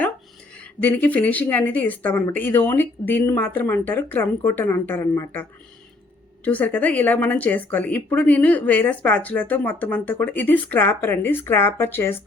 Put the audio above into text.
దీనికి ఫినిషింగ్ అనేది ఇస్తామన్నమాట. ఇది ఓన్లీ దీన్ని మాత్రం అంటారు క్రమ్ కోట్ అని అంటారనమాట. చూసారు కదా, ఇలా మనం చేసుకోవాలి. ఇప్పుడు నేను వేరే స్పాచులతో మొత్తం అంతా కూడా, ఇది స్క్రాపర్ అండి, స్క్రాపర్.